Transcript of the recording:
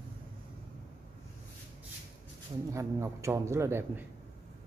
Có những hạt ngọc tròn rất là đẹp này.